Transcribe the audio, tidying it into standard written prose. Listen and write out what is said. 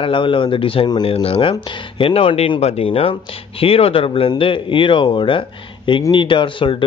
லெவலில் வந்து டிசைன் பண்ணியிருந்தாங்க. என்ன வண்டின்னு பார்த்தீங்கன்னா, ஹீரோ தரப்புலேருந்து ஹீரோவோட இக்னிட்டார் சொல்லிட்டு.